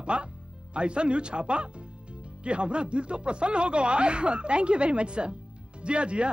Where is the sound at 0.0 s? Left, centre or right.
Right.